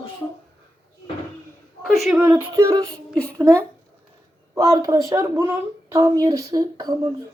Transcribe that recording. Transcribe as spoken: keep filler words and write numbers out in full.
Olsun. Kaşığı böyle tutuyoruz üstüne. Ve arkadaşlar, bunun tam yarısı kalmak zorunda.